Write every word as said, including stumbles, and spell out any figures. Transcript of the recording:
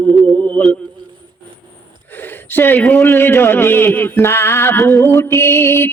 সেই ফুল যদি না ফুটি।